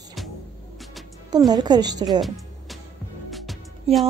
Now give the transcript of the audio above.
Bunları karıştırıyorum. Yağ.